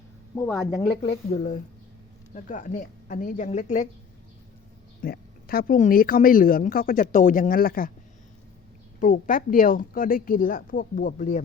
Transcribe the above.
เมื่อวานยังเล็กๆอยู่เลย แล้วก็เนี่ยอันนี้ยังเล็กๆ เนี่ย ถ้าพรุ่งนี้เขาไม่เหลืองเขาก็จะโตอย่างนั้นแหละค่ะ ปลูกแป๊บเดียวก็ได้กินละพวกบวบเหลี่ยม